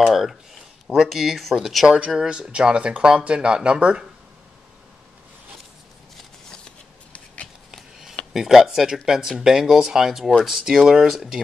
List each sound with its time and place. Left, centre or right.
0.1 s speech: centre
2.1 s speech: centre
7.7 s a sound: centre
8.3 s speech: centre